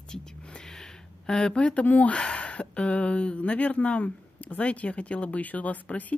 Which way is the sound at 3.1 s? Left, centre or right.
Left.